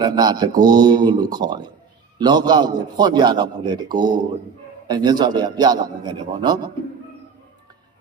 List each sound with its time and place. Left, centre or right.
0.0 s a man's voice: centre